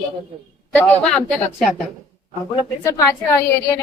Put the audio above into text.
तर तेव्हा आमच्या लक्षात आलं. तर माझ्या एरिया.